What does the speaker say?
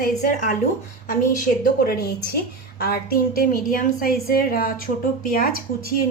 সাইজের আলু আমি সেদ্ধ করে নিয়েছি, আর 3টে মিডিয়াম সাইজের ছোট পেঁয়াজ কুচিয়ে।